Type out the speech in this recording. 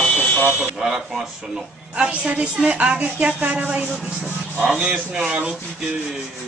507 और धारा 509। अब सर इसमें आगे क्या कार्रवाई होगी सर? आगे इसमें आरोपी के।